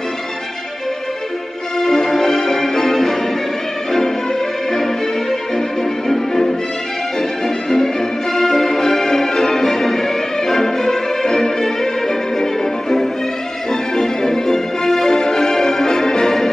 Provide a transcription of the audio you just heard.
(no speech)